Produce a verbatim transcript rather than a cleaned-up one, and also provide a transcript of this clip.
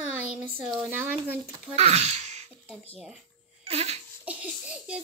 So now I'm going to put, put them here. You're